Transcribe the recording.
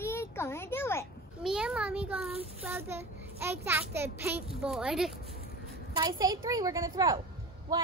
We're gonna do it. Me and Mommy gonna throw the eggs at the paintboard. I say three, we're gonna throw. 1,